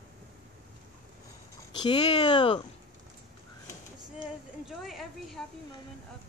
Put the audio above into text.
Cute. It says, enjoy every happy moment of